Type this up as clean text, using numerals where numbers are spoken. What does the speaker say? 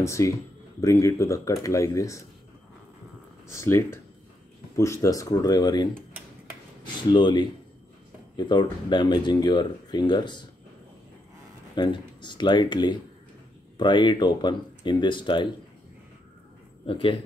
See, bring it to the cut like this, slit, push the screwdriver in slowly without damaging your fingers, and slightly pry it open in this style. Okay.